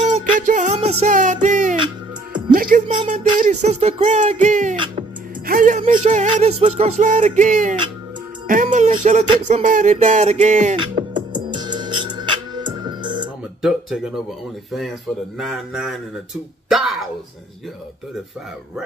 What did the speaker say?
Catch a homicide then. Make his mama, daddy, sister cry again. How y'all miss your had to switch, gon' slide again. Ambulance, yellow tape, somebody died again. Mama Duck taking over OnlyFans for the 99 and the 2000s. Yeah, 35.